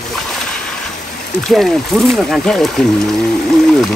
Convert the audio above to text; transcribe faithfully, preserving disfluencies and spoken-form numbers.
पुरुङ कान्छ एकछिन उयो।